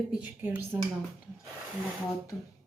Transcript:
Випічки ж занадто багато.